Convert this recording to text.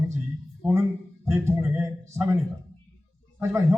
정지 또는 대통령의 사면이다. 하지만.